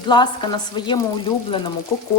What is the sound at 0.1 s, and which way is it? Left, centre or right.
Speech, centre.